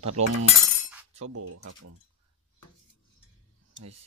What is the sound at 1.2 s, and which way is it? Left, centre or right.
Speech, right.